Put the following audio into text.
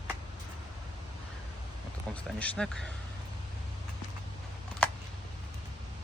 У такому стані шнек.